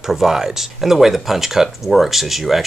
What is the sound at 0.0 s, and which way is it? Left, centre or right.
Speech, centre.